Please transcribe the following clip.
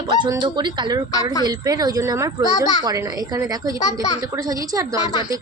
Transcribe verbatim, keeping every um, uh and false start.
পছন্দ করি, কারোর কারোর হেল্পের ওই জন্য আমার প্রয়োজন পড়ে না। এখানে দেখো, এই যে তিনটে তিনটে করে সাজিয়েছি, আর দরজাতে।